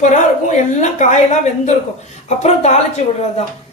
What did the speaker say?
சூப்பராக இருக்கும். எல்லாம் காயெல்லாம் வெந்திருக்கும். அப்புறம் தாளிச்சு விடுறது தான்.